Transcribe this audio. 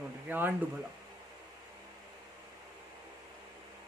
ನೋಡ್ರಿ, ರಾಂಡು ಬಲ.